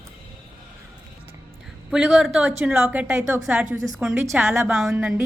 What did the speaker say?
పులిగోరతో వచ్చిన లాకెట్ అయితే ఒకసారి చూసేసుకోండి, చాలా బాగుందండి.